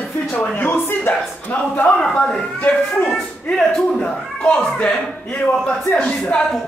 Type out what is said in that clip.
Ficha wenyewe. You see that Na utaona pale the fruit ile tunda caused them to iliwapatia shida start to